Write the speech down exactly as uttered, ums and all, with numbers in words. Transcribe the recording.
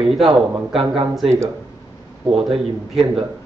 回到我们刚刚这个我的影片的。